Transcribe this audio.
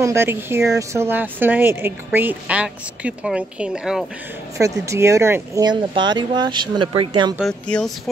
Buddy here. So last night a great Axe coupon came out for the deodorant and the body wash. I'm going to break down both deals for